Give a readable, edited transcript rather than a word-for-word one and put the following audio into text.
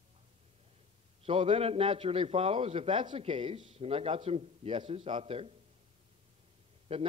So then it naturally follows, if that's the case, and I got some yeses out there, it